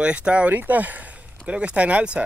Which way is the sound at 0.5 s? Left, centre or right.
Right.